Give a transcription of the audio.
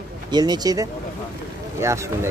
Yil necha edi? Yaxshi kunda.